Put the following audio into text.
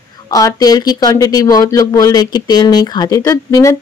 और तेल की क्वांटिटी, बहुत लोग बोल रहे हैं कि तेल नहीं खाते, तो बिना